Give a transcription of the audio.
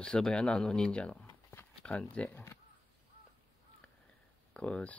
渋谷のあの忍者の感じで、こう。